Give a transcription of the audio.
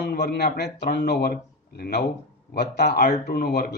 વર્ગને આપણે ત્રણનો વર્ગ એટલે 9 વત્તા આર ટુનો વર્ગ.